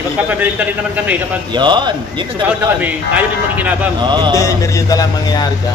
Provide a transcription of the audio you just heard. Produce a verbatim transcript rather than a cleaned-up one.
Magpapamerinda rin naman kami kapag Yon, yun ang sumahod na kami, tayo din makikinabang. Oo. Hindi, merienda lang mangyayari dyan.